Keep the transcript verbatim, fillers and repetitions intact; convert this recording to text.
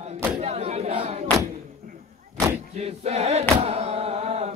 विच सहरा।